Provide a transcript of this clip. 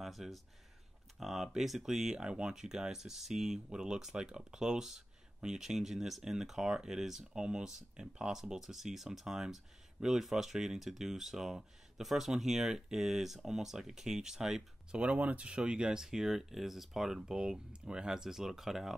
Glasses. Basically, I want you guys to see what it looks like up close. When you're changing this in the car, it is almost impossible to see sometimes. Really frustrating to do. So the first one here is almost like a cage type. So what I wanted to show you guys here is this part of the bulb where it has this little cutout.